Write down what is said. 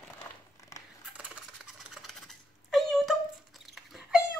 Aiuto! Aiuto!